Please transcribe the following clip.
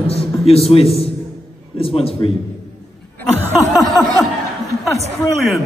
You're Swiss. This one's for you. That's brilliant.